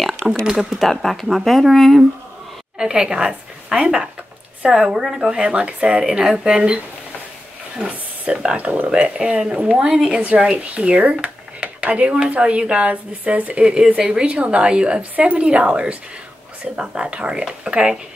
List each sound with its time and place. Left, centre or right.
0.5 s a woman's voice: centre
0.7 s speech: centre
2.8 s a woman's voice: centre
5.4 s speech: right
8.3 s a woman's voice: centre
10.4 s speech: right